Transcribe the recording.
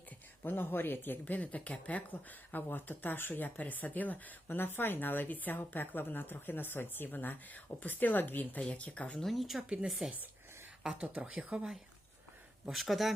Воно горить, якби не таке пекло, а от то та, що я пересадила, вона файна, але від цього пекла вона трохи на сонці, вона опустила гвінта, як я кажу, ну нічого, піднесесь, а то трохи ховаю. Бо шкода.